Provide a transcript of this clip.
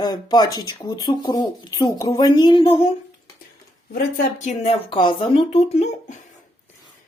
Пачечку цукру ванільного. В рецепті не вказано тут, ну,